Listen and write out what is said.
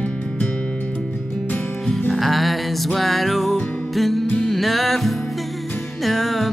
Eyes wide open, nothing.